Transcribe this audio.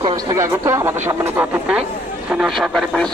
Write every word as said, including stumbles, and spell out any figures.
College থেকে আগত আমাদের সম্মানিত অতিথি সিনিয়র সহকারী পুলিশ।